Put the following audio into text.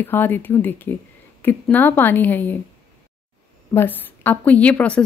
दिखा देती हूँ, देखिए कितना पानी है ये। बस आपको ये प्रोसेस।